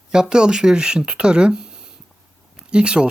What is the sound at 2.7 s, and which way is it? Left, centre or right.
Speech, centre.